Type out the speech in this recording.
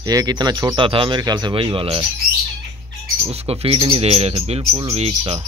एक इतना छोटा था, मेरे ख्याल से वही वाला है, उसको फीड नहीं दे रहे थे, बिल्कुल वीक था।